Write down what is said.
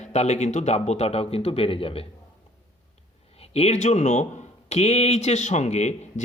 তাহলে কিন্তু দাব্যতাটাও কিন্তু বেড়ে যাবে। এর জন্য KH এর সঙ্গে।